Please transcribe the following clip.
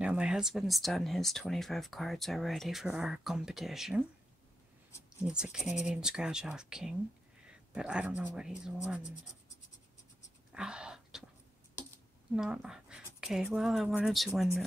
Now, my husband's done his 25 cards already for our competition. He's a Canadian Scratchoff King, but I don't know what he's won. Not okay. Well, I wanted to win.